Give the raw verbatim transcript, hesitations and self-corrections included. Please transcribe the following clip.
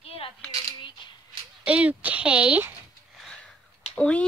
Get up here, Greek. Okay. We